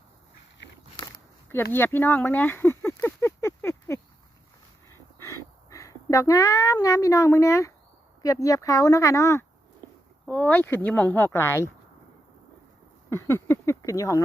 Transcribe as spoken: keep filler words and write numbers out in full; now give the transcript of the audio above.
เกือบเหยียบพี่น้องบ้างเนี่ย ดอกงามงามพี่น้องบ้างเนี่ยเกือบเหยียบเขาเนาะค่ะเนาะ โอ้ยขึ้นอยู่หมองหอกหลาย ขึ้นอยู่ห้อง